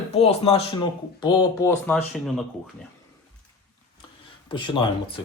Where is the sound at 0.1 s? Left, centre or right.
Centre.